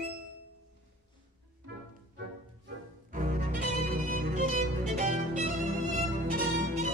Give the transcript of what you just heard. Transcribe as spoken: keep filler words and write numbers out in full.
(no speech)